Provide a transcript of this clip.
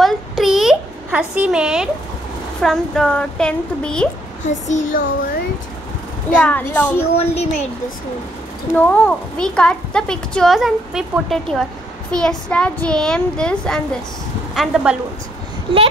Tree Hasi made from the 10th B. Hasi lowered. Yeah, she only made this whole thing. No, we cut the pictures and we put it here. Fiesta, JM, this and this, and the balloons.